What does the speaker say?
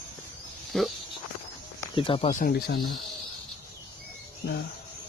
Yuk, kita pasang di sana. Nah.